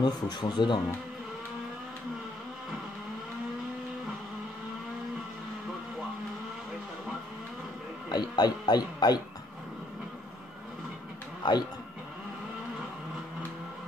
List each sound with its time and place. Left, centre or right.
0.0 s speech: left
8.1 s speech: left
11.4 s speech: left